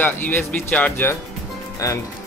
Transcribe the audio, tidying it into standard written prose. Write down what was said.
The USB charger, and